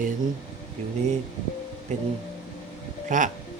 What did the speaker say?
ห็นอยู่นี้เป็น พระ